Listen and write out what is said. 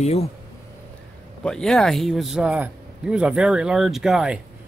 But yeah, he was a very large guy.